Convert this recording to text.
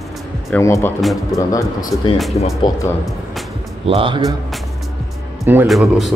É um apartamento por andar, então você tem aqui uma porta larga, um elevador só.